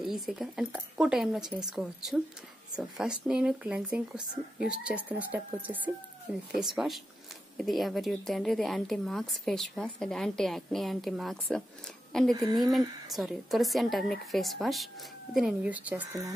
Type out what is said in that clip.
ఈజీగా అండ్ తక్కువ టైంలో చేసుకోవచ్చు. సో ఫస్ట్ నేను క్లెన్సింగ్ కోసం యూస్ చేస్తున్న స్టెప్ వచ్చేసి ఇది ఫేస్ వాష్. ఇది ఎవరి యూత్ అండి, ఇది anti marks face wash and anti acne anti marks and ఇది neem and Tulsi and turmeric face wash. ఇది నేను యూస్ చేస్తున్నాను.